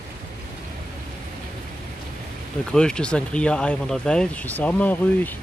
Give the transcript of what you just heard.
Der größte Sangria-Eimer der Welt ist es auch mal ruhig.